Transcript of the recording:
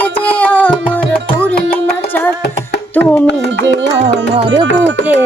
যে আমার পূর্ণিমা চাঁদ, তুমি যে আমার বুকে।